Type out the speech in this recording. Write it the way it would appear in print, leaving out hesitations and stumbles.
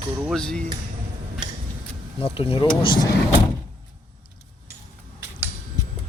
Корозії на тоніровочці.